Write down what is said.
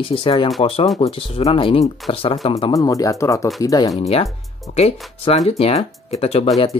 Isi sel yang kosong, kunci susunan. Nah, ini terserah teman-teman mau diatur atau tidak yang ini ya. Oke, selanjutnya kita coba lihat di